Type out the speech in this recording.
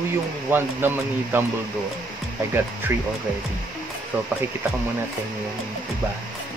Yung wand naman ni Dumbledore, I got 3 already. So, pakikita ko muna sa inyo yung iba.